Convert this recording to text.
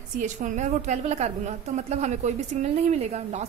CH4 में और वो 12 वाला कार्बन हुआ तो मतलब हमें कोई भी सिग्नल नहीं मिलेगा, नॉट।